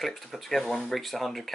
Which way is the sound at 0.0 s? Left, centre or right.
Centre.